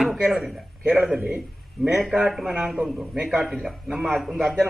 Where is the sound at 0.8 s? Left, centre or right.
Right.